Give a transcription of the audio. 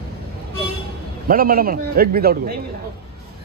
Madam madam madam, एक without.